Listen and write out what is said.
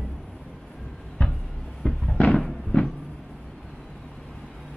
(no speech)